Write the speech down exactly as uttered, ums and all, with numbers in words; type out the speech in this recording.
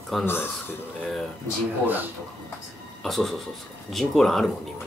わかんないですけどね。人工卵とかもですか？あ、そうそうそうそう。人工卵あるもんね、今。